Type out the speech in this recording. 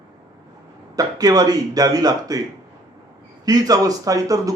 टक्केवारी द्यावी लागते. हीच अवस्था इतर.